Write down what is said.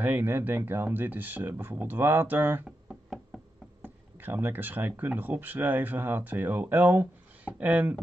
Hè. Denk aan, dit is bijvoorbeeld water. Ik ga hem lekker scheikundig opschrijven, H2OL. En